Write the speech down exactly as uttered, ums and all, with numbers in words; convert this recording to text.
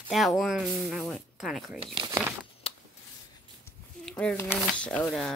That one, I went kind of crazy with it. There's Minnesota.